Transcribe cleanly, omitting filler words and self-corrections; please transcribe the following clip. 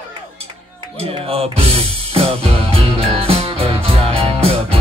Yeah. A big cup of noodles, a giant cup.